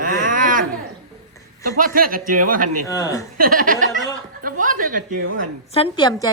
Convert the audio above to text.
เฉพาะเธอกับเจอว่าหันนี่ เออเนาะ เฉพาะเธอกับเจอว่าหัน ฉันเตรียมใจ